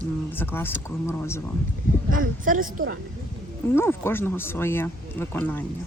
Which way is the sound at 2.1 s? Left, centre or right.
Right.